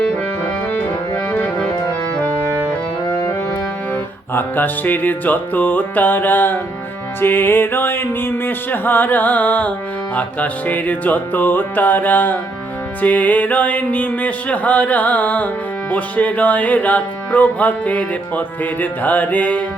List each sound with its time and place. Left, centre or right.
4.4 s music: left